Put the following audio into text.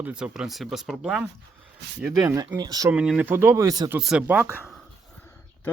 В принципі, без проблем. Єдине, що мені не подобається, то це бак.